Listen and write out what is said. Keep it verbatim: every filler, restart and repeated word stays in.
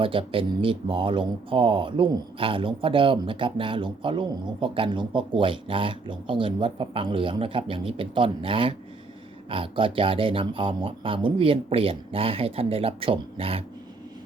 ก็จะเป็นมีดหมอหลวงพ่อลุ่งอ่าหลวงพ่อเดิมนะครับนะหลวงพ่อลุ่งหลวงพ่อกันหลวงพ่อกวยนะหลวงพ่อเงินวัดพระปางเหลืองนะครับ อย่างนี้เป็นต้นนะ อ่าก็จะได้นำเอามาหมุนเวียนเปลี่ยนนะให้ท่านได้รับชมนะ